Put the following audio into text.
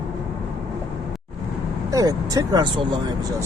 Evet, tekrar sollama yapacağız.